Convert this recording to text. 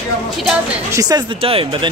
She doesn't. She says the dome, but then